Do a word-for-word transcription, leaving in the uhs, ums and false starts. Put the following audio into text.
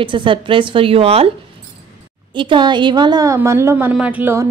It's a surprise for you all. ఇక ఇవాళ మనలో మన మాటలో.